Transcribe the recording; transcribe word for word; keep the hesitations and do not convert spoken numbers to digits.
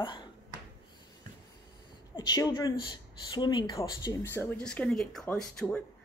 A children's swimming costume, so we're just going to get close to it.